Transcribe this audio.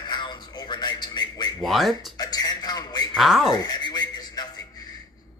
Pounds overnight to make weight. What? A 10-pound weight cut How? For a heavyweight is nothing.